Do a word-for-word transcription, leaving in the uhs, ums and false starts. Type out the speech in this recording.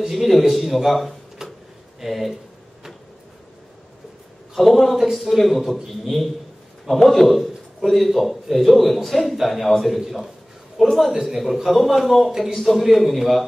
地味で嬉しいのが、えー、角丸のテキストフレームの時に、まあ、文字をこれで言うと、えー、上下のセンターに合わせる機能。これまでですね、これ角丸のテキストフレームには。